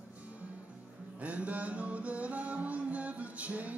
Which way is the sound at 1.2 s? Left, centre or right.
Right.